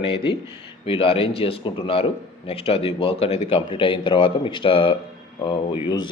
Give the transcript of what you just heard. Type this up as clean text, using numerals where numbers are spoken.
అనేది వీళ్ళు అరేంజ్ చేసుకుంటున్నారు. నెక్స్ట్ అది వర్క్ అనేది కంప్లీట్ అయిన తర్వాత మీకు యూజ్.